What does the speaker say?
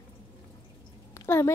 I